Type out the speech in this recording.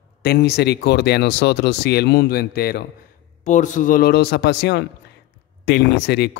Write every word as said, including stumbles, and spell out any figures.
Ten misericordia de nosotros y del mundo entero. Por su dolorosa pasión, ten misericordia.